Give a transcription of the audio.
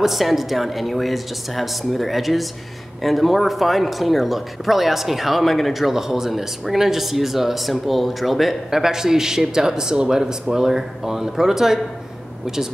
I would sand it down anyways just to have smoother edges and a more refined, cleaner look. You're probably asking, how am I going to drill the holes in this? We're going to just use a simple drill bit. I've actually shaped out the silhouette of the spoiler on the prototype, which is